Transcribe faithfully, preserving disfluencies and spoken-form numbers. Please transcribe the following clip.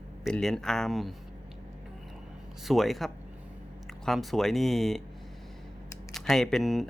เป็นเหรียญอาร์ม สวยครับ ความสวยนี่ ให้เป็น